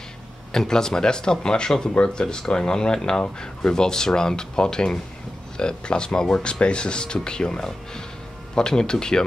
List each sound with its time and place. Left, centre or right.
0.5 s speech: centre